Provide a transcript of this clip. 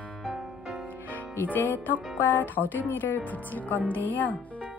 이제 턱과 더듬이를 붙일 건데요.